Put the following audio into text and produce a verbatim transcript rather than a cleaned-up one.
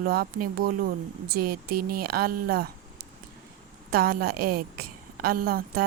আপনি বলুন যে তিনি আল্লাহ তাআলা এক। আল্লাহ।